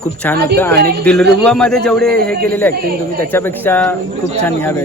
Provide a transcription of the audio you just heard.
खूप छान होतं आणि दिलरुबामध्ये जेवढे हे केलेले ॲक्टिंग तुम्ही, त्याच्यापेक्षा खूप छान या वेळेस.